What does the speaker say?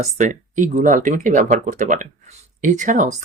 আছে, এইগুলো আলটিমেটলি ব্যবহার করতে পারেন। এছাড়াও।